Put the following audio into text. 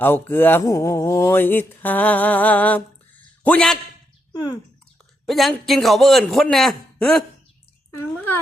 เอาเกลือโหยทา คุณยักษ์ เป็นหยังกินข้าวบ่เอิ้นคนแหน่ฮะ บ่